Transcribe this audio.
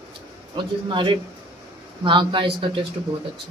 और जो हमारे वहाँ का इसका टेस्ट बहुत अच्छा।